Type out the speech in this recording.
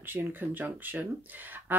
Neptune conjunction.